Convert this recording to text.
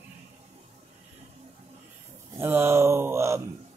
Hello.